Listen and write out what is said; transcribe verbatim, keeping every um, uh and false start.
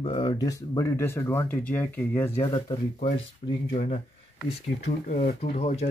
Dish, बड़ी disadvantage ये है कि यह ज़्यादातर रिकॉइल स्प्रिंग जो है ना इसकी टूट टूट हो जाती।